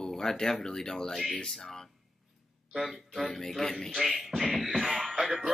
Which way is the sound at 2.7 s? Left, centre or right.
Centre.